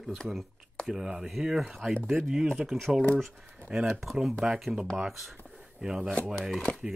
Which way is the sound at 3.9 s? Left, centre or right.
Centre.